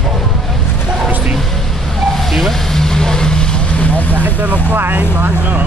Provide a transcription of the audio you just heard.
Christine. Zie je? Ja, ik ben wel klein, maar... Ja.